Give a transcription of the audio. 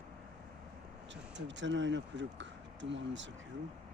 Çatıda bir tane ayna kuyruk dumanını söküyorum.